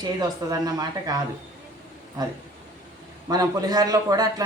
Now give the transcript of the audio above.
చేదు వస్తుంది అన్నమాట కాదు. అది మనం పులిహోరలో కూడా అట్లా.